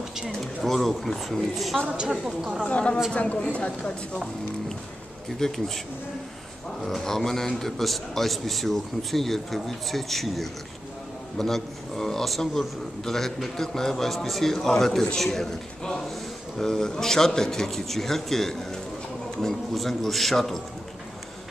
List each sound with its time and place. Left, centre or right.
0.7 s a man's voice: centre
1.9 s a woman's voice: centre
2.6 s speech: left
5.4 s a man's voice: centre
6.8 s a man's voice: centre